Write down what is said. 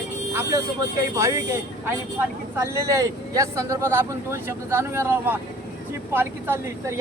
आपल्यासोबत काही भाविक आहे आणि पालखी चाललेली आहे. या संदर्भात आपण दोन शब्द जाणून घेणार आहोत. जी पालखी चालली तर.